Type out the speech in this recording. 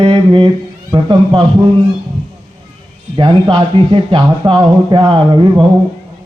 मी प्रथमपासून ज्यांचा अतिशय चाहता आहो त्या रविभाऊ.